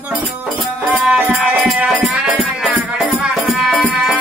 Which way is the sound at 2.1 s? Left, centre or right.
Centre.